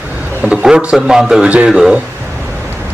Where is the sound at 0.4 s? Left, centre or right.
Centre.